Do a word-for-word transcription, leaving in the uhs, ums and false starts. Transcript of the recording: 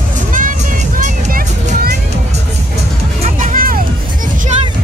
Now I'm gonna go in this one at the house. The shark.